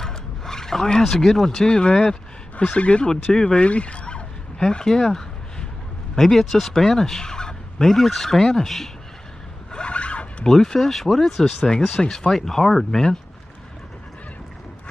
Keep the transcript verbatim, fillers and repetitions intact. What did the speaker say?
Oh yeah, it's a good one too, man. It's a good one too, baby. Heck yeah. Maybe it's a Spanish. Maybe it's Spanish. Bluefish? What is this thing? This thing's fighting hard, man.